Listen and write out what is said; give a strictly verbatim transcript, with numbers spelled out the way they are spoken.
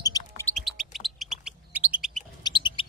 (no speech)